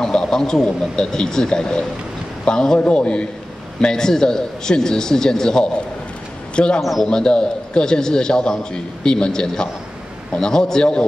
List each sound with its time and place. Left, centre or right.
0.0 s a man's voice: centre
2.8 s a man's voice: left
3.8 s a man's voice: centre
6.5 s a man's voice: left
6.8 s speech: centre
7.1 s a man's voice: left